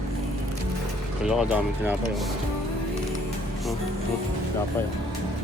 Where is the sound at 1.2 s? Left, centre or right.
Centre.